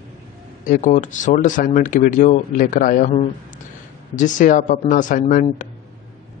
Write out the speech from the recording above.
एक और solved assignment की वीडियो लेकर आया हूं, जिससे आप अपना असाइनमेंट।